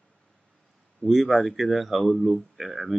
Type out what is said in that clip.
وبعد كده هقول له اعمل.